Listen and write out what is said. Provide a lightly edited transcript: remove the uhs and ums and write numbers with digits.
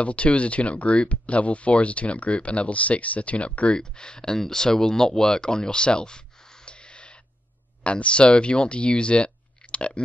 Level 2 is a ToonUp group, level 4 is a ToonUp group, and level 6 is a ToonUp group, and so will not work on yourself. And so if you want to use it,